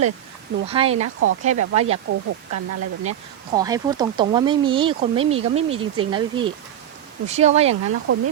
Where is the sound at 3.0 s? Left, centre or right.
Centre.